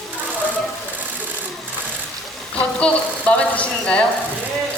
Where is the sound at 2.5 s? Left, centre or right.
Centre.